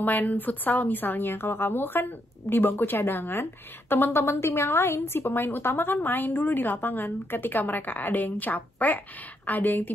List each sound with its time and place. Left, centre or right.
0.0 s a woman's voice: left
4.2 s a woman's voice: left